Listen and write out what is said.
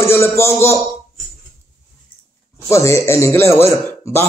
Yo le pongo, pues en inglés, bueno,